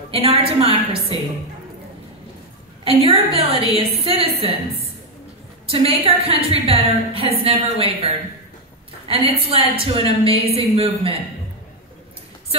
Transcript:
In our democracy. And your ability as citizens to make our country better has never wavered. And it's led to an amazing movement. So